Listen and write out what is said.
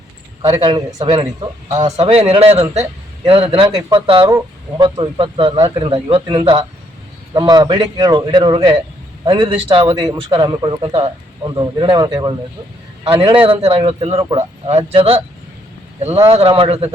ಕಾರ್ಯಕಾರಿಣಿ ಸಭೆ ನಡೆಯಿತು. ಆ ಸಭೆಯ ನಿರ್ಣಯದಂತೆ ಏನಂದರೆ, ದಿನಾಂಕ 26/9/24ರಿಂದ ಇವತ್ತಿನಿಂದ ನಮ್ಮ ಬೇಡಿಕೆಗಳು ಈಡೇರುವವರೆಗೆ ಅನಿರ್ದಿಷ್ಟಾವಧಿ ಮುಷ್ಕರ ಹಮ್ಮಿಕೊಳ್ಬೇಕಂತ ಒಂದು ನಿರ್ಣಯವನ್ನು ಕೈಗೊಳ್ಳಲಾಯಿತು. ಆ ನಿರ್ಣಯದಂತೆ ನಾವು ಇವತ್ತೆಲ್ಲರೂ ಕೂಡ ರಾಜ್ಯದ ಎಲ್ಲ ಗ್ರಾಮಾಡಳಿತ.